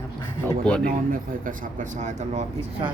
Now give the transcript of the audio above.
เอาปวดอีก นอนไม่ค่อยกระสับกระส่ายตลอดพลิกซ้าย